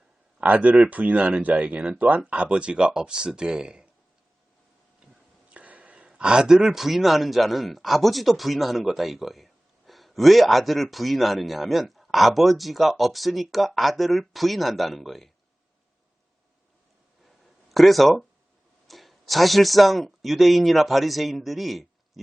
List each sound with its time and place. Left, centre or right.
0.3 s speech: centre
5.5 s speech: centre
17.2 s a sound: centre
18.9 s speech: centre